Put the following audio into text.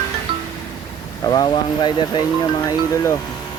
Kawawa ang rider sa inyo mga idolo.